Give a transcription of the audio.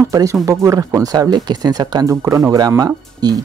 Nos parece un poco irresponsable que estén sacando un cronograma y